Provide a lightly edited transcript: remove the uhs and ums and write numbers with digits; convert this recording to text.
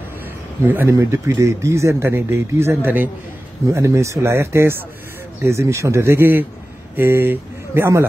Muy animé depuis des dizaines d'années, des dizaines d'années, muy animé sur la RTS des émissions de reggae. Et mais Amala.